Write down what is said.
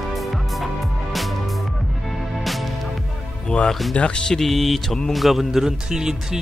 와, 근데 확실히 전문가분들은 틀리긴.